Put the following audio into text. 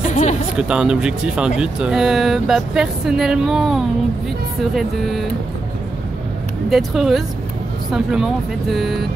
Est-ce que tu as un objectif, un but? Bah, personnellement, mon but serait d'être heureuse, tout simplement, en fait, de,